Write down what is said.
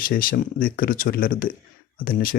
ശേഷം ദിക്ർ ചൊല്ലരുത്. അതിനുശേഷം.